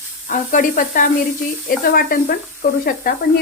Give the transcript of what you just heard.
कढीपत्ता, मिरची याचं वाटण पण करू शकता, पण हे.